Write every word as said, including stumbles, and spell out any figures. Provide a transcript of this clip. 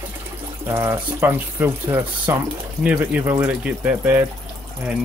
Uh, sponge filter sump. Never ever let it get that bad. And